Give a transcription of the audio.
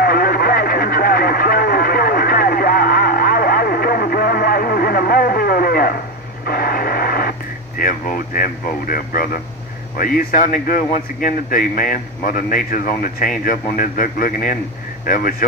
Your taxi sounding so taxi. I was talking to him while he was in the mobile there. Tempo, tempo there, brother. Well, you sounding good once again today, man. Mother Nature's on the change up on this duck looking in. That was sure.